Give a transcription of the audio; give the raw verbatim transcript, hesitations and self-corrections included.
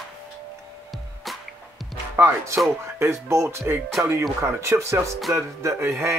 All right, so it's both it telling you what kind of chipsets that, that it has.